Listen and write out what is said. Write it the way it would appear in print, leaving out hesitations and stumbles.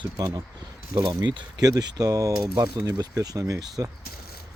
Sypano dolomit. Kiedyś to bardzo niebezpieczne miejsce.